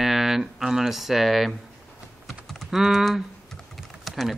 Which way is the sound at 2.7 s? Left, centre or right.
Centre.